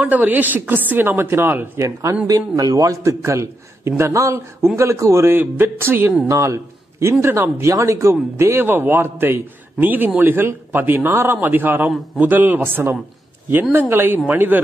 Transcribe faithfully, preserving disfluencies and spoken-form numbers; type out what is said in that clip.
ஆண்டவர் இயேசு கிறிஸ்துவின் நாமத்தினால் என் அன்பின் நல்வாழ்த்துக்கள். இந்த நாள் உங்களுக்கு ஒரு வெற்றியின் நாள். இன்று நாம் தியானிக்கும் தேவ வார்த்தை நீதிமொழிகள் பதினாறாம் அதிகாரம் முதல் வசனம். எண்ணங்களை மனிதர்.